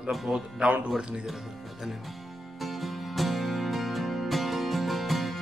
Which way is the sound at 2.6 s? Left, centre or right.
Centre.